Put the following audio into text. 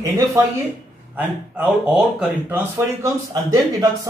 NFIA and all current transfer incomes, and then deduct